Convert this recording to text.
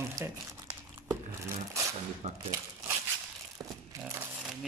Karena akan dipakai. Ini.